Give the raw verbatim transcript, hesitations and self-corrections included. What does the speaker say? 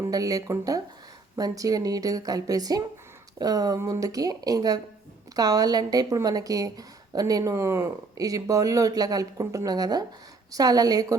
ఉండలు లేకుండా మంచిగా నీట్గా కలిపేసి ముందుకి ఇంకా కావాలంటే ఇప్పుడు మనకి నేను ఇది బౌల్లో ఇట్లా కలుపుకుంటున్నా కదా, సో అలా లేకుండా.